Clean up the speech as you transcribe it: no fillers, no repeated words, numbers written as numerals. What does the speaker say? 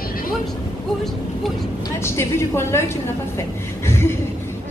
Bouge, bouge, bouge. Je t'ai vu du coin de l'œil, tu ne l'as pas fait.